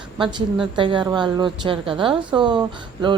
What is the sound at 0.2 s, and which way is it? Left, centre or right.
A woman's voice, centre.